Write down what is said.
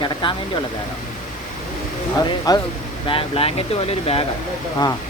കിടക്കാൻ വേണ്ടിയുള്ള ബാഗാണ്. ബ്ലാങ്കറ്റ് പോലെ ഒരു ബാഗാണ്. ആ.